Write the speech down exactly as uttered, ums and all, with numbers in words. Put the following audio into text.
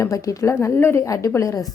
പറ്റിയിട്ടുള്ള നല്ലൊരു അടിപൊളി റെസിപ്പി.